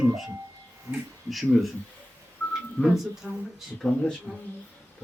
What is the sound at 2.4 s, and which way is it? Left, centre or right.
Telephone dialing, left.